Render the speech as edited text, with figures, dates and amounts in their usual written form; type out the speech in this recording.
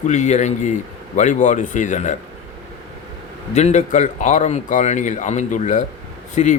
குழி இறங்கி வழிபாடு செய்தனர். திண்டுக்கல் ஆரம் காலனியில் அமைந்துள்ள ஸ்ரீ.